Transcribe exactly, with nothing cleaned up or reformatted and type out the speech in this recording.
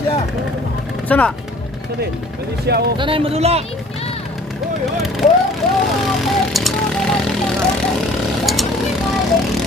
Sana? Malaysia oh. Sana madula.